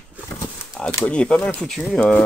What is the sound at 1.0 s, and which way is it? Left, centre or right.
Speech, centre.